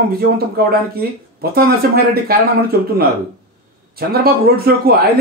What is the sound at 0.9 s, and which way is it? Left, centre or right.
Speech, right.